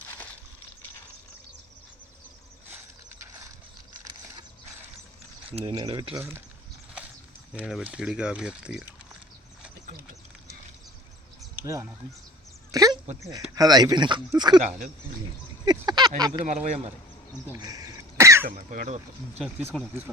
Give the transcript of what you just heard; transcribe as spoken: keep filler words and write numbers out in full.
నేను ఎడబెట్టి రావాలి, నేను పెట్టి ఇడికి ఆపి చెప్తా ఇక. లేదా నాకు? అది అయిపోయినా. అది నింపితే మళ్ళీ పోయాం మరి. అంతే. మరి పోయి వస్తాం. సరే, తీసుకుంటాం, తీసుకో.